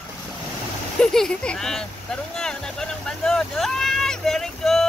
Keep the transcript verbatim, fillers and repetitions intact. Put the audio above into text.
Ah, tarong nga, nagko ng balod. Ay, very good.